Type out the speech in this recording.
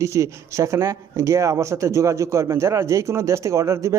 দিচ্ছি, সেখানে গিয়ে আমার সাথে যোগাযোগ করবেন। যারা যে কোনো দেশ থেকে অর্ডার দিবেন।